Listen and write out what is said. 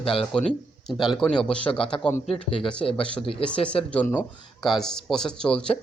Balcony অবশ্য গাঁথা complete হয়ে গেছে, এবার শুধু এসএস এর জন্য কাজ প্রসেস চলছে।